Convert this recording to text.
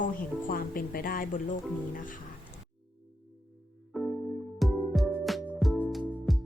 องเห็นความเป็นไปได้บนโลกนี้นะคะ